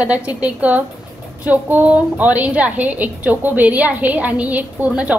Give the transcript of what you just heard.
कदाचित एक choco orange आहे, एक चोको बेरी आहे आणि एक पूर्ण.